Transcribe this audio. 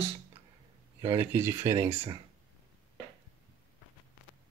E olha que diferença.